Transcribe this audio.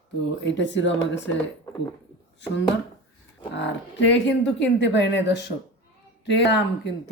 তো এটা ছিল আমার কাছে খুব সুন্দর। আর ট্রে কিন্তু কিনতে পারি না দর্শক, ট্রে দাম কিন্তু।